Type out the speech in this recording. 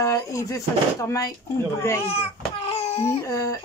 E vou fazer também um pudim.